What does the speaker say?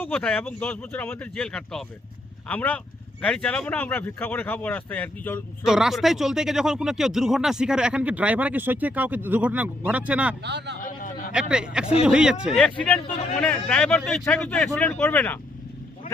কোথায়? এবং 10 বছর আমাদের জেল খাটতে হবে। আমরা গাড়ি চালাবো না, আমরা ভিক্ষা করে খাবো রাস্তায় আর কি। তো রাস্তায় চলতে গিয়ে যখন কোনো কেউ দুর্ঘটনার শিকার হয়, এখন কি ড্রাইভার কি স্বেচ্ছায় কাউকে দুর্ঘটনা ঘটাচ্ছে না একটা অ্যাক্সিডেন্ট হয়ে যাচ্ছে? অ্যাক্সিডেন্ট তো মানে ড্রাইভার তো ইচ্ছাকৃত অ্যাক্সিডেন্ট করবে না।